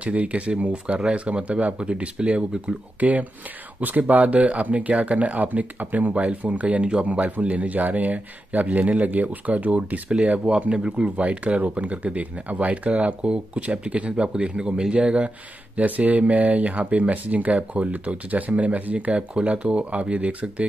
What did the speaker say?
अच्छे तरीके से मूव कर रहा है, इसका मतलब है आपका जो डिस्प्ले है वो बिल्कुल ओके है। उसके बाद आपने क्या करना है, आपने अपने मोबाइल फ़ोन का, यानी जो आप मोबाइल फ़ोन लेने जा रहे हैं या आप लेने लगे, उसका जो डिस्प्ले है वो आपने बिल्कुल white colour open करके देखना है। अब वाइट कलर आपको कुछ एप्लीकेशन पे आपको देखने को मिल जाएगा। जैसे मैं यहाँ पे मैसेजिंग का ऐप खोल लेता हूँ, तो जैसे मैंने मैसेजिंग का ऐप खोला तो आप ये देख सकते हैं।